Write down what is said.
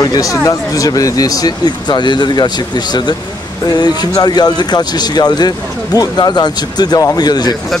Bölgesinden Düzce Belediyesi ilk tahliyeleri gerçekleştirdi. Kimler geldi, kaç kişi geldi, bu nereden çıktı, devamı gelecek mi?